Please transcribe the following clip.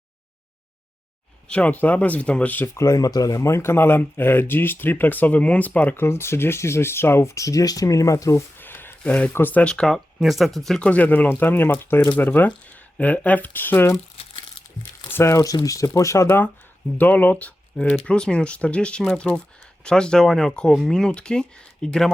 Siema, tutaj Abes, witam Was w kolejnym materiale na moim kanale. Dziś triplexowy Moon Sparkle, 36 strzałów, 30 mm, kosteczka niestety tylko z jednym lądem, nie ma tutaj rezerwy. F3 C oczywiście posiada, dolot plus minus 40 metrów, czas działania około minutki i gra.